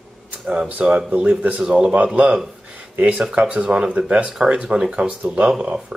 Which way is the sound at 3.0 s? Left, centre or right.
Right.